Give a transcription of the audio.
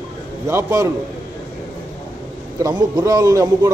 వ్యాపారులు ఇక్కడ గుర్రాలని అమ్ముకోవడం.